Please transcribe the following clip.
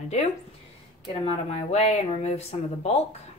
Do. Get them out of my way and remove some of the bulk.